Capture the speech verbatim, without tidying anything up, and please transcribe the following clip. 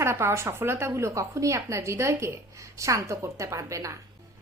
ছাড়া পাওয়া সফলতাগুলো কখনোই আপনার হৃদয়কে শান্ত করতে পারবে না।